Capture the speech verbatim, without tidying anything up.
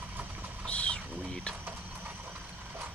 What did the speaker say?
Sweet.